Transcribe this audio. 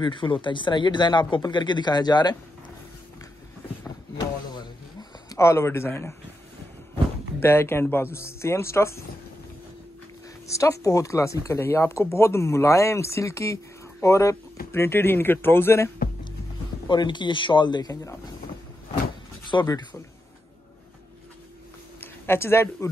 Beautiful होता है। जिस तरह ये डिज़ाइन आपको ओपन करके दिखाया जा रहा है, ये all over design है, बैक एंड बाजू same stuff. Stuff बहुत क्लासिकल है, ये आपको बहुत मुलायम सिल्की और प्रिंटेड ही इनके ट्राउज़र हैं। और इनकी ये शॉल देखें जनाब, so beautiful. HZ।